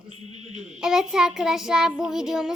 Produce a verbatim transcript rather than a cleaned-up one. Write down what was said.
Evet arkadaşlar, bu videomuz.